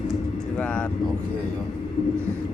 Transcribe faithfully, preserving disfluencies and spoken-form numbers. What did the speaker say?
ຖືວ່າ โอเคอยู่.